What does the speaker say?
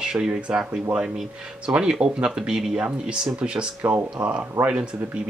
Show you exactly what I mean. So when you open up the BBM, you simply just go right into the